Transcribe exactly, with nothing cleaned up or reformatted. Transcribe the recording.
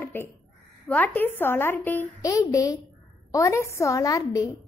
Day. What is solar day? A day or a solar day.